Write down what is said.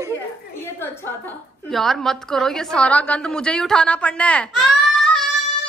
ये तो अच्छा था। यार मत करो, ये सारा गंद मुझे ही उठाना पड़ना है।